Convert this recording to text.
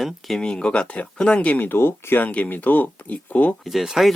개미인 것 같아요. 흔한 개미도 귀한 개미도 있고 이제.